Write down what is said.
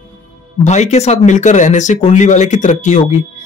भाई के साथ मिलकर रहने से कुंडली वाले की तरक्की होगी।